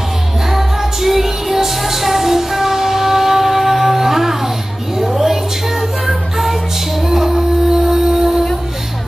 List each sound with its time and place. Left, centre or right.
0.5 s music: centre
4.9 s a sound: centre
7.1 s music: centre